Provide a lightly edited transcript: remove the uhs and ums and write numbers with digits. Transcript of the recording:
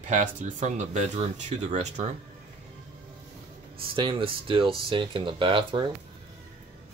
Pass through from the bedroom to the restroom. Stainless steel sink in the bathroom.